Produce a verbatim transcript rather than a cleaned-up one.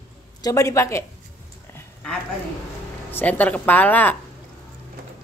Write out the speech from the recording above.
Coba dipakai. Apa nih? Senter kepala.